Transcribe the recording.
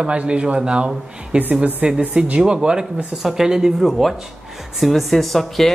Mais lê jornal, e se você decidiu agora que você só quer ler livro hot, se você só quer